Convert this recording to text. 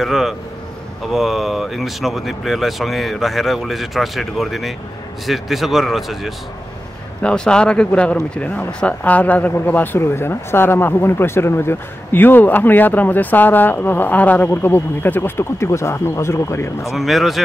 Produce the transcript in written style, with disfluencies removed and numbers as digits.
र अब इङ्ग्लिस नबुझ्ने प्लेयरलाई सँगै राखेर उसले चाहिँ ट्रान्सलेट गरिदिने, त्यसरी त्यसो गरेर छ जस। अब सहाराकै कुरा गरौँ एकछिन होइन। अब आर राजाकोटको बात सुरु हुँदैछ होइन, सहारामा आफू पनि प्रशिक्षक रहनुभयो थियो। यो आफ्नो यात्रामा चाहिँ सहारा र आर राजाकोटको भूमिका चाहिँ कस्तो कतिको छ आफ्नो हजुरको करियरमा? अब मेरो चाहिँ।